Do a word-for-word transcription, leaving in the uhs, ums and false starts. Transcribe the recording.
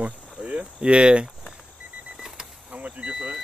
Oh yeah? Yeah. How much you get for that?